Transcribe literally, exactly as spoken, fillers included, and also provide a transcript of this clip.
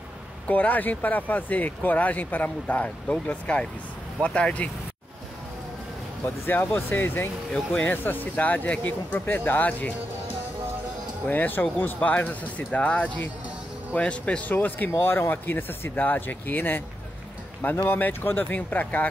Coragem para fazer, coragem para mudar. Douglas Caives. Boa tarde. Vou dizer a vocês, hein? Eu conheço a cidade aqui com propriedade. Conheço alguns bairros dessa cidade. Conheço pessoas que moram aqui nessa cidade aqui, né? Mas normalmente quando eu venho pra cá,